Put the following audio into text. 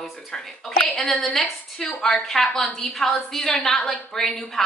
Always return it. Okay, and then the next two are Kat Von D palettes. These are not like brand new palettes.